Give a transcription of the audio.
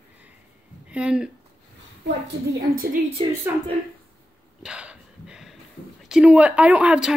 And what, did the entity do something? You know what? I don't have time.